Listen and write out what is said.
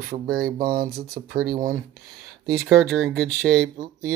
For Barry Bonds, it's a pretty one. These cards are in good shape.